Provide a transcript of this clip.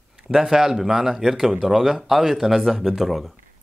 ده فعل بمعنى يركب الدراجة أو يتنزه بالدراجة.